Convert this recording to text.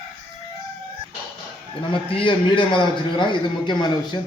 நம்ம தீயை மீடியமாக தான் வச்சுருக்கிறோம். இது முக்கியமான விஷயம்.